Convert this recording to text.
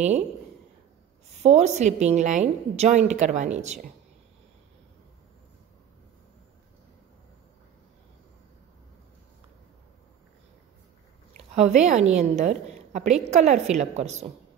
Four sleeping line joint કરવાની છે. હવે આની અંદર આપણે colour fill up કરશું.